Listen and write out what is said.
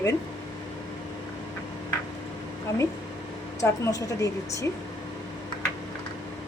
আমি চাট মশলাটা দিয়ে দিচ্ছি।